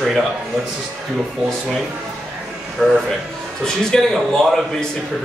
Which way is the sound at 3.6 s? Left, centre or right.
Centre.